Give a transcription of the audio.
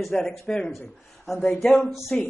they're experiencing. And they don't see